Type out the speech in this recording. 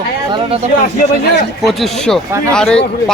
2500। আর এই।